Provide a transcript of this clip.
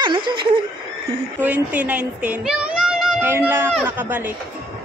Ano siya? 2019. Ngayon lang ako nakabalik.